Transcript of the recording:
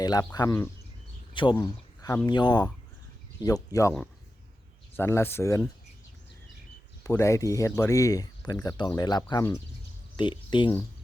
รับคำชมคำย่อ ยกย่อง สรรเสริญ ผู้ใดที่เฮ็ดบ่ดีเพิ่นก็ต้องได้รับคำ ติติง